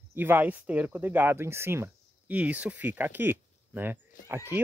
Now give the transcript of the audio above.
E vai esterco de gado em cima. E isso fica aqui, né? Aqui.